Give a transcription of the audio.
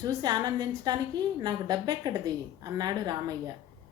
చూసి ఆనందించటానికి నాకు డబ్బెక్కడిది అన్నాడు రామయ్య.